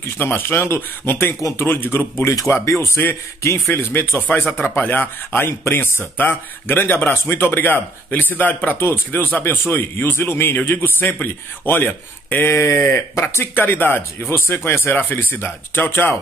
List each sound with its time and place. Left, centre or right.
0.2 s a man's voice: left